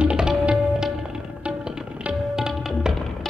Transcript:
(no speech)